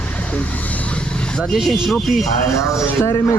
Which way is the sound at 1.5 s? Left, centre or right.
Centre.